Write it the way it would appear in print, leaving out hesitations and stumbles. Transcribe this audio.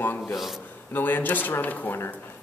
Long ago, in a land just around the corner,